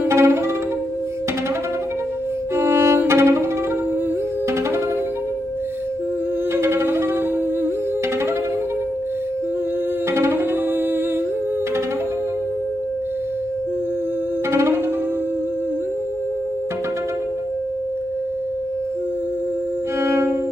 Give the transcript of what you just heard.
(no speech)